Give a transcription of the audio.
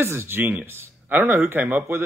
This is genius. I don't know who came up with it.